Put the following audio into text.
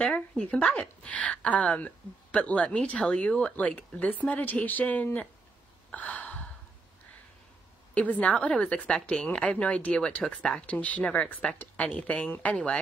There, you can buy it. But let me tell you, like, this meditation, it was not what I was expecting. I have no idea what to expect, and you should never expect anything anyway.